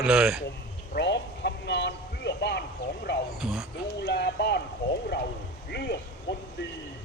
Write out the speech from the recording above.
เลย พร้อมทำงานเพื่อบ้านของเรา ดูแลบ้านของเรา เลือกคนดี